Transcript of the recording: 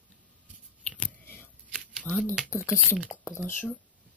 Ладно, только сумку положу.